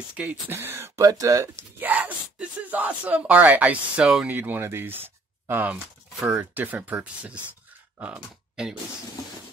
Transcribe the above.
Skates. But yes, this is awesome. All right, I so need one of these for different purposes. Anyways.